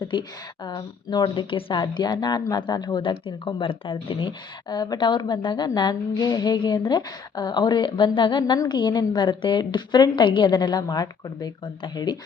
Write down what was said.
ಸತಿ ನೋಡೋದಕ್ಕೆ ಸಾಧ್ಯ. ನಾನು ಮಾತ್ರ ಅಲ್ಲಿ ಹೋದಾಗ ತಿನ್ಕೊಂಬರ್ತಾಯಿರ್ತೀನಿ. ಬಟ್ ಅವ್ರು ಬಂದಾಗ ನನಗೆ ಹೇಗೆ ಅಂದರೆ, ಅವ್ರು ಬಂದಾಗ ನನಗೆ ಏನೇನು ಬರುತ್ತೆ ಡಿಫ್ರೆಂಟಾಗಿ ಅದನ್ನೆಲ್ಲ ಮಾಡಿಕೊಡ್ಬೇಕು ಅಂತ ಹೇಳಿ.